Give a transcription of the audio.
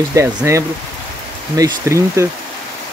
De dezembro, mês 30.